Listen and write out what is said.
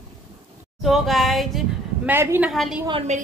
So guys मैं भी नहा ली हूँ और मेरी।